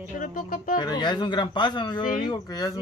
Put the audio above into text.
Pero poco a poco. Pero ya es un gran paso, ¿no? Yo digo que ya es un